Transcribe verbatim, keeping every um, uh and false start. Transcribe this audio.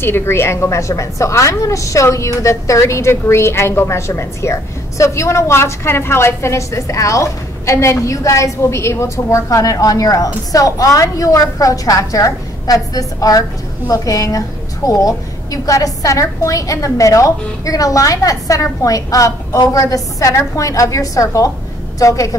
Degree angle measurements. So I'm gonna show you the thirty degree angle measurements here. So if you wanna watch kind of how I finish this out, and then you guys will be able to work on it on your own. So on your protractor, that's this arced looking tool, you've got a center point in the middle. You're gonna line that center point up over the center point of your circle. Don't get confused.